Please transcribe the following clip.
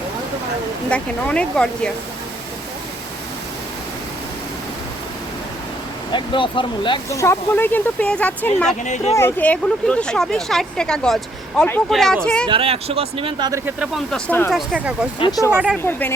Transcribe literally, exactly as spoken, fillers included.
দেখেন অনেক গর্জিয়াস। একদম অফার মূল্য, একদম। সবগুলোই কিন্তু পেয়ে যাচ্ছেন মাত্র এই যে এগুলো কিন্তু সবই ষাট টাকা গজ, অল্প করে আছে। যারা একশো গজ নেবেন তাদের ক্ষেত্রে পঞ্চাশ টাকা। পঞ্চাশ টাকা গজ। দ্রুত অর্ডার করবেন।